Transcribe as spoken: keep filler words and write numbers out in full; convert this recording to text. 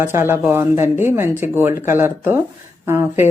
చాలా బాగుందండి. మంచి గోల్డ్ కలర్తో. ఫే.